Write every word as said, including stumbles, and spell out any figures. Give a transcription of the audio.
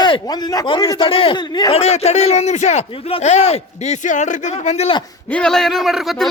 ಒಂದ್ ದಿನ ಒಂದ್ ನಿಮಿಷ ತಡಿ, ತಡಿ, ತಡಿ, ಇಲ್ಲಿ ಒಂದ್ ನಿಮಿಷ. ಏ, D C order ಇದ್ದದಕ್ಕೆ ಬಂದಿಲ್ಲ. ನೀವೆಲ್ಲ ಏನೇನು ಮಾಡ್ರಿ ಗೊತ್ತಿಲ್ಲ.